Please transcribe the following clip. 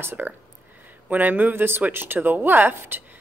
When I move the switch to the left,